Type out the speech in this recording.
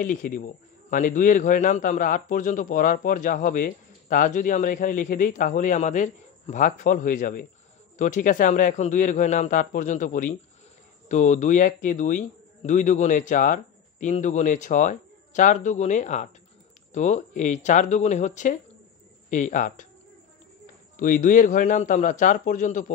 লিখে দিব। মানে দুইয়ের ঘরের নামতা আমরা 8 পর্যন্ত পড়ার পর যা হবে তা যদি আমরা এখানে লিখে দিই তাহলে আমাদের ভাগফল হয়ে যাবে। তো ঠিক আছে, আমরা এখন দুইয়ের ঘরের নামতা 8 পর্যন্ত পড়ি। তো 2 1 কে 2, 2 দুগুণে 4, 3 দুগুণে 6, 4 দুগুণে 8। তো এই 4 দুগুণে হচ্ছে এই 8। তো এই দুইয়ের ঘরের নামতা আমরা 4 পর্যন্ত।